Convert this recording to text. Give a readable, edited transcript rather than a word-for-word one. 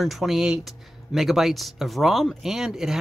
128 megabytes of ROM, and it